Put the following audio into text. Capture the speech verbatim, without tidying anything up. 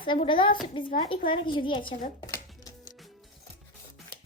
Ve burada da sürpriz var. İlk olarak Judy'yi açalım.